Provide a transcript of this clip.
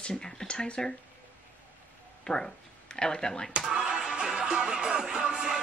An appetizer? Bro, I like that line.